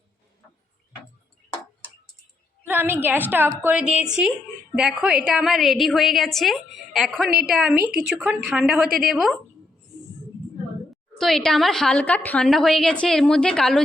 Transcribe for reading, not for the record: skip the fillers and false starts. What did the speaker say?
আমি গ্যাসটা অফ করে দিয়েছি। দেখো, এটা আমার রেডি হয়ে গেছে। এখন এটা আমি কিছুক্ষণ ঠান্ডা হতে দেব। তো এটা আমার হালকা ঠান্ডা হয়ে গেছে। এর মধ্যে কালো